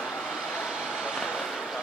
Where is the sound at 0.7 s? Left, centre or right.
Centre.